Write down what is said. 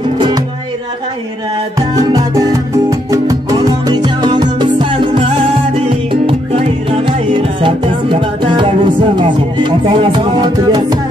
G'ayra g'ayra dambadam, oromi jonim san mening. G'ayra g'ayra dambadam. Bo'lsin, ota onasini baxtiga.